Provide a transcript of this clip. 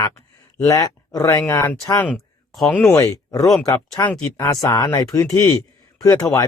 และแรงงานช่างของหน่วยร่วมกับช่างจิตอาสาในพื้นที่เพื่อถวาย